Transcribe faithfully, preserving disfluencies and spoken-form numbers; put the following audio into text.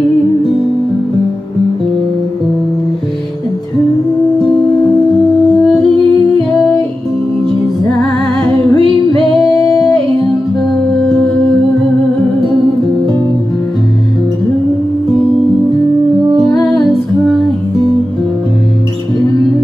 And through the ages I remember blue eyes crying in the